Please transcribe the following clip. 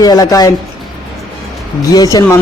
এলাকায় গিয়েছেন।